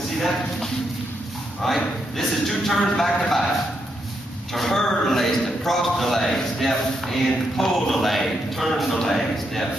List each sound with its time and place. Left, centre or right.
0.2 s a man's voice: centre
4.6 s a man's voice: centre